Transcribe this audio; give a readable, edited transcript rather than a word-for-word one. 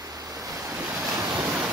(no speech)